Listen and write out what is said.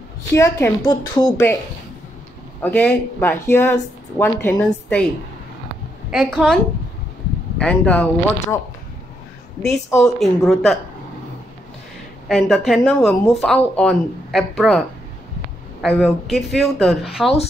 Here can put two bed, okay, but here one tenant stay. Aircon and the wardrobe, this all included. And the tenant will move out on April. I will give you the house.